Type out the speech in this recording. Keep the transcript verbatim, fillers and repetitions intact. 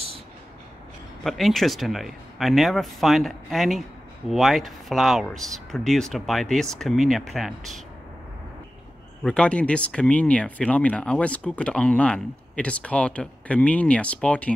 But interestingly, I never find any white flowers produced by this Camellia plant. Regarding this Camellia phenomenon, I was googled online. It is called Camellia spotting.